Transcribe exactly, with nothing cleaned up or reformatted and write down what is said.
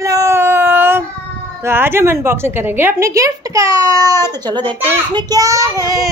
Hello, तो आज हम अनबॉक्सिंग करेंगे अपने गिफ्ट का। तो चलो देखते हैं इसमें क्या है।